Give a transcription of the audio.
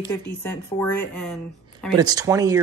50 cents for it, and I mean, but it's 20 years.